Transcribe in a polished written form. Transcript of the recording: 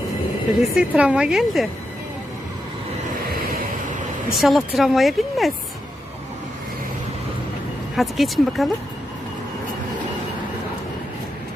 Hulusi, tramvay geldi. İnşallah tramvaya binmez. Hadi geçin bakalım.